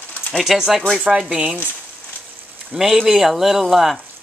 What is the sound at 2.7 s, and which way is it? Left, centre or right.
Speech, centre.